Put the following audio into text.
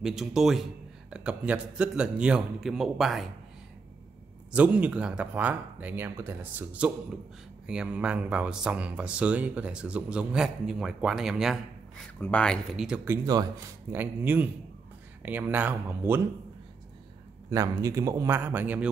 Bên chúng tôi đã cập nhật rất là nhiều những cái mẫu bài giống như cửa hàng tạp hóa để anh em có thể là sử dụng, anh em mang vào sòng và sới có thể sử dụng giống hệt như ngoài quán anh em nhá. Còn bài thì phải đi theo kính rồi, nhưng anh em nào mà muốn làm như cái mẫu mã mà anh em yêu.